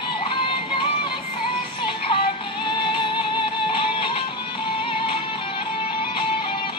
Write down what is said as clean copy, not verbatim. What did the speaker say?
爱得死心塌地。